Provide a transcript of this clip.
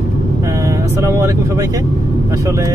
আসসালামু আলাইকুম সবাইকে। আসলে